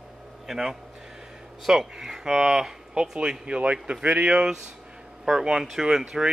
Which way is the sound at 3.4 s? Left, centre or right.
Right.